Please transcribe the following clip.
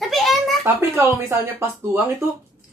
Tapi enak. Tapi kalau misalnya pas tuang itu.